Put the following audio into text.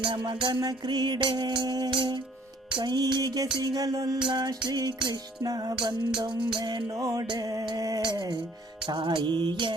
ಮಗನ ಕ್ರೀಡೆ, ಕೈಗೆ ಸಿಗಲೊಲ್ಲ ಶ್ರೀಕೃಷ್ಣ ಬಂದೊಮ್ಮೆ ನೋಡೆ. ತಾಯಿಯೇ.